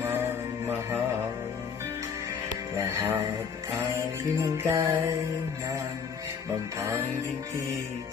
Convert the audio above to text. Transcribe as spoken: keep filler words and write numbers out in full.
Mahal. Lahat ay binigay ng mapangginti.